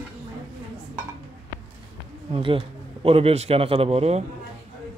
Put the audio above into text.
Unga o'rab berishga anaqalar bor-u.